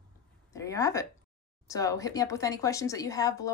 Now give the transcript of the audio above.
There you have it. So hit me up with any questions that you have below.